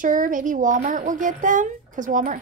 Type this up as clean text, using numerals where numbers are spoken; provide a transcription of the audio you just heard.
Sure, maybe Walmart will get them because Walmart